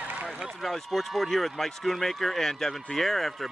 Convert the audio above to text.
All right, Hudson Valley Sports Board here with Mike Schoonmaker and Devin Pierre after